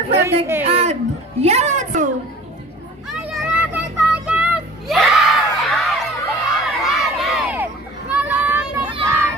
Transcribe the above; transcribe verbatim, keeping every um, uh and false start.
From the uh, yellow. Are you ready, Tigers? Yes! We are ready! Follow the